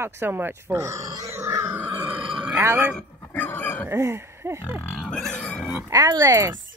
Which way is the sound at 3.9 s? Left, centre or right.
Right.